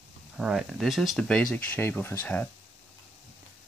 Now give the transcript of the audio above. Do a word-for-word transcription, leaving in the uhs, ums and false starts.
Alright, this is the basic shape of his head.